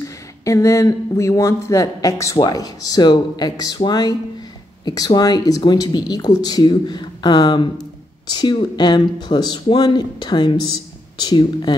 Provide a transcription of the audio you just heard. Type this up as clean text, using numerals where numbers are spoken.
And then we want that xy. So xy is going to be equal to 2m plus 1 times 2n.